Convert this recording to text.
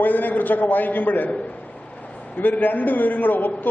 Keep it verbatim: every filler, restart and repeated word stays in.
പോയതിനെ കുറിച്ചൊക്കെ വായിക്കുമ്പോൾ ഇവർ രണ്ടുപേരും കൂടെ ഒത്തു.